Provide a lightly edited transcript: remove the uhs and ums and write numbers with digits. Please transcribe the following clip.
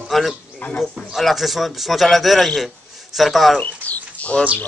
अलग से शौचालय दे रही है सरकार और।